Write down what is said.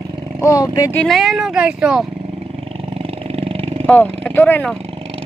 Oh, pwede na yan oh guys oh. Oh, ito rin oh.